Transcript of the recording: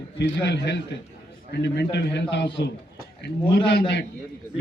Physical health and mental health also. And more than that,